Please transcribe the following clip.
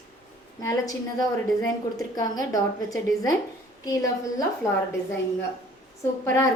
மேலே சின்னதாக ஒரு டிசைன் கொடுத்துருக்காங்க, டாட் வச்ச டிசைன். கீழே ஃபுல்லாக ஃப்ளவர் டிசைனுங்க. சூப்பராக.